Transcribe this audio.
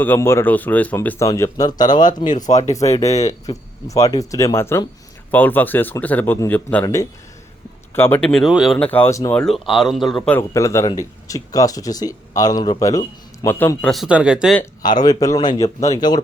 Gumboro డోసులు వేసి పంపిస్తామని చెప్తున్నారు. తర్వాత మీరు 45 day 45th day మాత్రం ఫౌల్ ఫాక్స్ వేసుకుంటే సరిపోతుందని చెప్తున్నారండి. కాబట్టి మీరు ఎవరైనా కావాల్సిన వాళ్ళు 600 రూపాయలు ఒక పిల్ల ధరండి. చిక్ కాస్ట్ వచ్చేసి 600 రూపాయలు. మొత్తం ప్రస్తుతానికైతే 60 పిల్లలు ఉన్నాయని చెప్తున్నారు. ఇంకా కూడా.